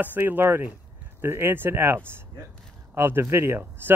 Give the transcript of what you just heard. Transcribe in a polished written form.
Constantly learning the ins and outs of the video.